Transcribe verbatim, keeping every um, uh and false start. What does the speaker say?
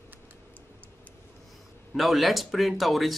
Now let's print the original.